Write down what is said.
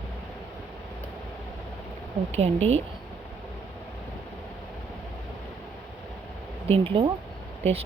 Okay అండి, దీంట్లో taste.